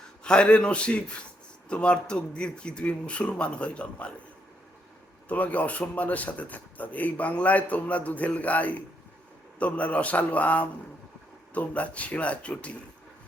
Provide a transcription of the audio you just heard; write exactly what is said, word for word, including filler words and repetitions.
হায়রে নসিব, তোমার তকদির কি, তুমি মুসলমান হয়ে জন্মালে, তোমাকে অসম্মানের সাথে থাকতে হবে। এই বাংলায় তোমরা দুধেল গাই, তোমরা রসালো আম, তোমরা ছেঁড়া চটি।